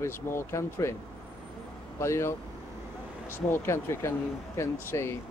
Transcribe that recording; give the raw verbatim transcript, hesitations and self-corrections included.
Small country, but you know, small country can can say.